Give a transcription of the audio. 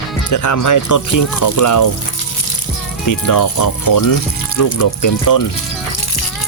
จะทำให้ต้นพริกของเรา ติดดอกออกผลลูกดกเต็มต้น